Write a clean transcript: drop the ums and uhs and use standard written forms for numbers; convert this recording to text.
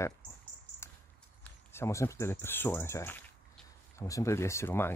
Siamo sempre delle persone, cioè siamo sempre degli esseri umani.